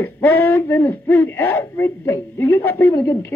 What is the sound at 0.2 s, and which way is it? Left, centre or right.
Speech, left.